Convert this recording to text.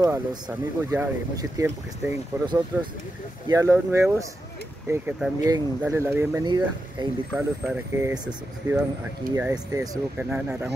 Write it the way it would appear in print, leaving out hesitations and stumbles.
A los amigos ya de mucho tiempo que estén con nosotros y a los nuevos que también darles la bienvenida e invitarlos para que se suscriban aquí a este su canal Naranjo.